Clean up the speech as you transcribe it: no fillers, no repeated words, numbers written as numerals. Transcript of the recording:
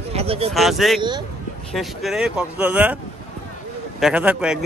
সাজেক শেষ করে কক্সবাজার দেখা যাক কয়েকদিন।